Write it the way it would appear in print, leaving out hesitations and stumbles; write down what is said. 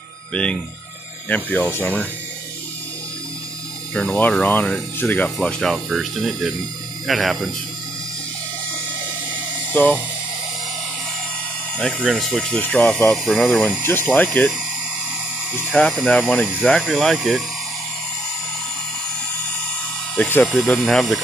Being empty all summer. Turn the water on and it should have got flushed out first, and it didn't. That happens. So I think we're going to switch this trough out for another one just like it. Just happen to have one exactly like it, except it doesn't have the